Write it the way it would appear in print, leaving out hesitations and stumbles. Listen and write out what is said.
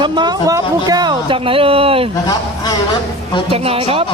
ธรรมะวัดผู้แก้วจากไหนเอ่ย นะครับให้รถ จากไหนครับ